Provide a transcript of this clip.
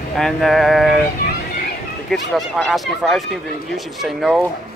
And the kids are asking for ice cream, they usually say no.